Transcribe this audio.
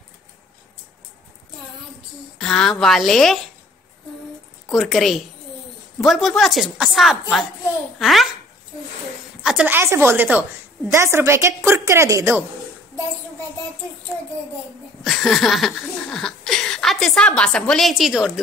हाँ, वाले कुरकुरे। बोल बोल बोल अच्छे से, साफ। हाँ, अच्छा चलो ऐसे बोल दे तो 10 रुपए के कुरकुरे दे दो। 10 रुपए के कुरकुरे दे दो। अच्छे साफ भाषा बोले, एक चीज और।